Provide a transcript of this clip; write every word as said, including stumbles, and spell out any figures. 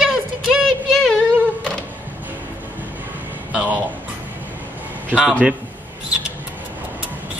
Just to keep you. Oh. um, Just the tip.